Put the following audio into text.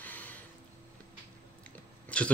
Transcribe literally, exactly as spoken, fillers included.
Czy